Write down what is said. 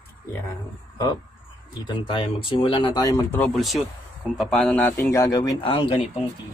Yan. Oh, dito na tayo. Magsimula na tayo mag-troubleshoot kung paano natin gagawin ang ganitong TV.